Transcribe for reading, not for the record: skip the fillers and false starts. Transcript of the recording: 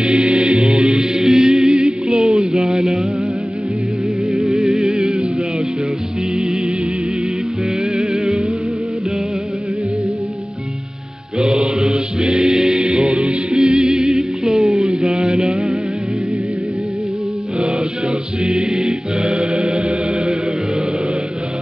Go to sleep, close thine eyes, thou shalt see paradise. Go to sleep, go to sleep, close thine eyes, thou shalt see paradise.